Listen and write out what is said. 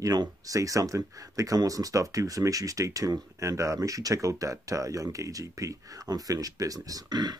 You know, Say Something. They come with some stuff too, so make sure you stay tuned and make sure you check out that Young Gage EP, Unfinished Business.